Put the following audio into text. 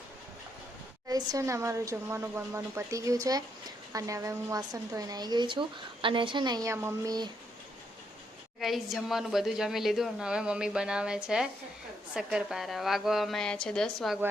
Guys, છે ને અમારું જમવાનું બનવાનું પતી ગયું છે અને હવે હું વાસણ ધોઈને આવી ગઈ છું. અને છે ને અહીંયા મમ્મી, ગાઈસ, જમવાનું બધું જમી લીધું અને હવે મમ્મી બનાવે છે શક્કરપારા. વાગવામાં આવ્યા છે 10 વાગવા.